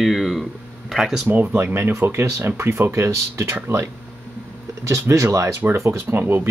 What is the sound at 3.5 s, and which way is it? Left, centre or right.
Speech, right.